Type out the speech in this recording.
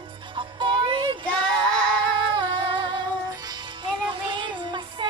Here we go. And we